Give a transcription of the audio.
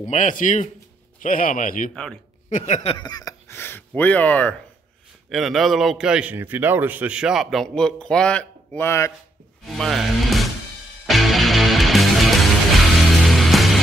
Matthew, say hi, Matthew. Howdy. We are in another location. If you notice, the shop don't look quite like mine.